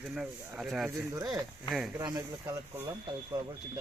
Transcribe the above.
আচ্ছা। দুদিন ধরে গ্রামে এগুলো কালেক্ট করলাম, কালেক্ট করার পর চিন্তা।